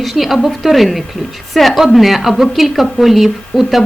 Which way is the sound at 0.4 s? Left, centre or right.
Centre.